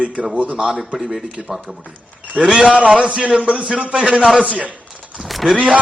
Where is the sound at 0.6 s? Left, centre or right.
Centre.